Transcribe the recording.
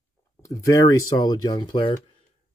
Very solid young player.